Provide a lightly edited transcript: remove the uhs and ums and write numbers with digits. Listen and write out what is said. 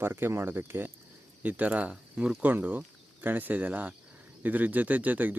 ಪೊರ್ಕೆ ಮಾಡೋದಕ್ಕೆ ಈ ಥರ ಮುರ್ಕೊಂಡು ಕಾಣಿಸ್ತಾ ಇದೆಯಲ್ಲ, ಇದ್ರ ಜೊತೆ ಜೊತೆಗೆ.